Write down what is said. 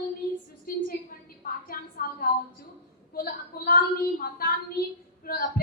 సృష్టించేటువంటి పాఠ్యాంశాలు కావచ్చు, కులాల్ని, మతాన్ని.